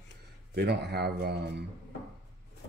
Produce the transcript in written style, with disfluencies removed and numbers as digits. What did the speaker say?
They don't have.